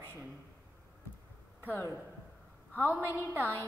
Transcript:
Third, how many times